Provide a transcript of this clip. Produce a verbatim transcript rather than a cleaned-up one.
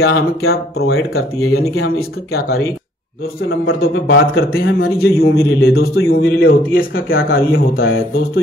क्या हमें क्या प्रोवाइड करती है, यानी कि हम इसका क्या कार्य। दोस्तों नंबर दो पे बात करते हैं हमारी जो यूवी रिले। दोस्तों यूवी रिले होती है, इसका क्या कार्य होता है। दोस्तों।